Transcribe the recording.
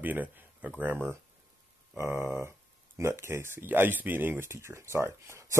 Being a grammar nutcase. I used to be an English teacher. Sorry.